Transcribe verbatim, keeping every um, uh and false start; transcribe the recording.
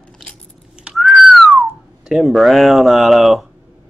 Tim Brown auto.